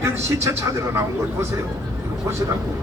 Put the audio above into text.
이런 시체 찾으러 나온 걸 보세요. 이거 보시라고.